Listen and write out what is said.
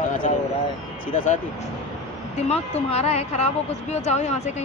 हो रहा है? सीधा साथ ही। दिमाग तुम्हारा है खराब हो, कुछ भी हो, जाओ यहाँ से कहीं।